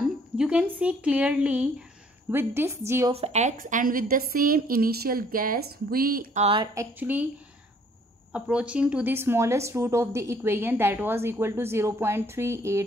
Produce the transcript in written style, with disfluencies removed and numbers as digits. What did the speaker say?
You can see clearly with this g of x and with the same initial guess, we are actually approaching to the smallest root of the equation, that was equal to 0.38.